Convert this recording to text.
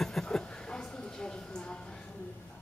I just need to charge it for my laptop.